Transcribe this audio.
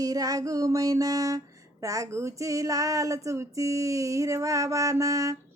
रागू मैना, रागूची लाल चुची हिरवा बाणा.